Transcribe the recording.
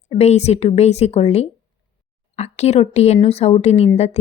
ಬೇಯಿಸಿಕೊಳ್ಳಿ. ಅಕ್ಕಿ ರೊಟ್ಟಿಯನ್ನು ಸೌಟಿನಿಂದ.